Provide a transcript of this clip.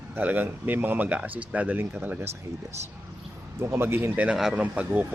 Talagang may mga mag-a-assist, dadaling ka talaga sa Hades. Doon ka maghihintay ng araw ng paghukom.